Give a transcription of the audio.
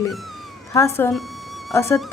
हा सण असत्य.